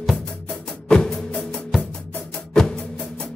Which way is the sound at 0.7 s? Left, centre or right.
Centre.